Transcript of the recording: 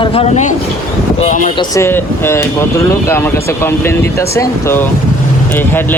কারণে তো আমার কাছে ভদ্রলোক আমার কাছে কমপ্লেন দিতেছে। তো এই হেডলাইট।